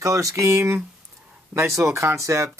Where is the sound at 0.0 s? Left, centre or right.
Right.